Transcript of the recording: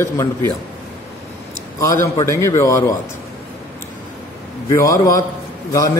मंडफिया। आज हम पढ़ेंगे व्यवहारवाद। व्यवहारवाद।